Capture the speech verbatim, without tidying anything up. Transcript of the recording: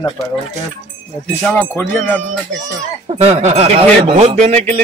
ना पाएगा उनके। देखिए, वोट देने के लिए।